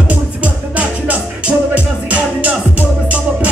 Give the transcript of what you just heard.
Ulici, brate, naći nas, bodove gazi Adidas, bodove stalno.